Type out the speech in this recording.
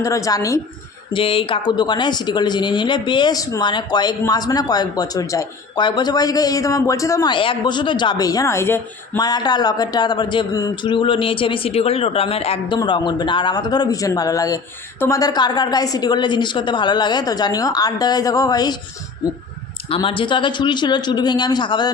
ধরো জানি যে এই কাকুর দোকানে সিটি গোল্ডের জিনিস নিলে বেশ মানে কয়েক মাস মানে কয়েক বছর যায়। কয়েক বছর বয়স এই যে তোমার বলছে তোমার এক বছর তো যাবেই জানো। এই যে মালাটা, লকেটটা, তারপর যে চুড়িগুলো নিয়েছি আমি সিটি গোল্ডের, ওটা আমার একদম রঙ উঠবে না। আর আমার তো ধরো ভীষণ ভালো লাগে। তোমাদের কার কার গায়ে সিটি গোল্ডের জিনিস করতে ভালো লাগে তো জানিও। আর দেখো গাইস, আমার যেহেতু আগে চুড়ি ছিল, চুড়ি ভেঙে আমি শাখা।